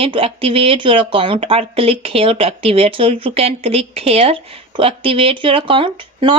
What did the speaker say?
To activate your account or click here to activate. So you can click here to activate your account. Now